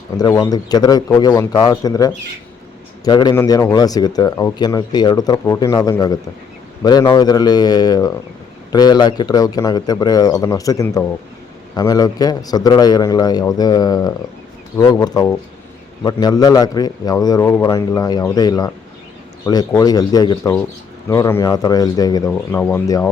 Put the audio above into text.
ಅಂದರೆ ಒಂದು ಕೆದರಕ್ಕೆ ಹೋಗಿ ಒಂದು ಕಾಳು ತಿಂದರೆ ಕೆಳಗಡೆ ಇನ್ನೊಂದು ಏನೋ ಹುಳ ಸಿಗುತ್ತೆ. ಅವಕ್ಕೇನಾಗುತ್ತೆ, ಎರಡು ಥರ ಪ್ರೋಟೀನ್ ಆದಂಗೆ ಆಗುತ್ತೆ. ಬರೀ ನಾವು ಇದರಲ್ಲಿ ಟ್ರೇ ಎಲ್ಲ ಹಾಕಿಟ್ರೆ ಅವಕ್ಕೇನಾಗುತ್ತೆ, ಬರೀ ಅದನ್ನು ಅಷ್ಟೇ ತಿಂತಾವೆ. ಆಮೇಲೆ ಅವಕ್ಕೆ ಸದೃಢ ಇರೋಂಗಿಲ್ಲ, ಯಾವುದೇ ರೋಗ ಬರ್ತಾವೆ. ಬಟ್ ನೆಲದಲ್ಲಿ ಹಾಕ್ರಿ, ಯಾವುದೇ ರೋಗ ಬರೋಂಗಿಲ್ಲ, ಯಾವುದೇ ಇಲ್ಲ. ಒಳ್ಳೆಯ ಕೋಳಿ ಹೆಲ್ದಿಯಾಗಿರ್ತಾವೆ. ನೋಡ್ರಮ್ಮ ಯಾವ ಥರ ಹೆಲ್ದಿಯಾಗಿದ್ದಾವೆ. ನಾವು ಒಂದು ಯಾವ.